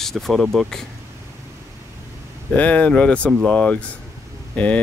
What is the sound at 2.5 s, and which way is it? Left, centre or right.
Speech, centre.